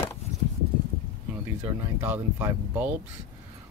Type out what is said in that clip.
These are 9005 bulbs.